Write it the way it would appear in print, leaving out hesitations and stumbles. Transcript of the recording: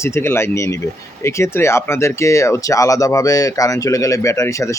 থেকে লাইন নিয়ে নিবে। এক্ষেত্রে আপনাদেরকে হচ্ছে আলাদাভাবে কারেন্ট চলে গেলে ব্যাটারির সাথে।